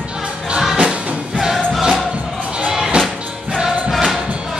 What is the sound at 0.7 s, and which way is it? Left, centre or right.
Music, right.